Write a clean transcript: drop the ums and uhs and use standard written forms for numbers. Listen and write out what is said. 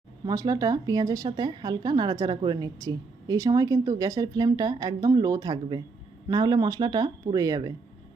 মশলাটা পেঁয়াজের সাথে হালকা নাড়াচাড়া করে নিচ্ছি। এই সময় কিন্তু গ্যাসের ফ্লেমটা একদম লো থাকবে, না হলে মশলাটা পুড়ে যাবে।